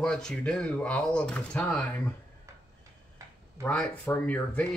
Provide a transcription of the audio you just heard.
What you do all of the time, right from your